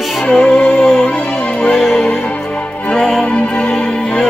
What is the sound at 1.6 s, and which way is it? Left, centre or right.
Music, centre.